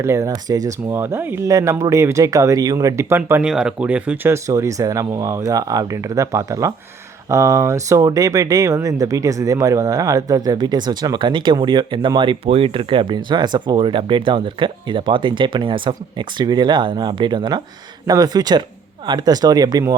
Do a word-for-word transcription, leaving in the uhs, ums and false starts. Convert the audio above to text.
எதனா stages move ஆகுதா, இல்லை நம்மளுடைய விஜய் காவேரி இவங்களை டிபெண்ட் பண்ணி வரக்கூடிய ஃப்யூச்சர் ஸ்டோரிஸ் எதனா மூவ் ஆகுதா அப்படின்றத பார்த்துடலாம். So day by day வந்து இந்த பிடிஎஸ் இதே மாதிரி வந்தால் அடுத்தடுத்த பிடிஎஸ் வச்சு நம்ம கணிக்க முடியும் எந்த மாதிரி போயிட்டுருக்கு அப்படின்னு. ஸோ எஸ்எஃப் ஒரு அப்டேட் தான் வந்திருக்கு. இதை பார்த்து என்ஜாய் பண்ணுங்கள். எஸ்எஃப் நெக்ஸ்ட் வீடியோவில் அதனால் அப்டேட் வந்தோன்னா நம்ம ஃப்யூச்சர் அடுத்த ஸ்டோரி எப்படி மூவ்.